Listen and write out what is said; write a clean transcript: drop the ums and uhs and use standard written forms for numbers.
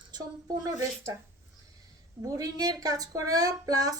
সম্পূর্ণ ড্রেসটা বোরিংয়ের কাজ করা, প্লাস।